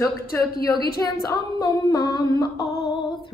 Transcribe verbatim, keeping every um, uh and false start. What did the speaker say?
Tuk tuk yogi chants om om om all.